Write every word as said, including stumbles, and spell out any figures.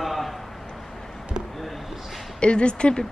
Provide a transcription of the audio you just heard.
Is this temper?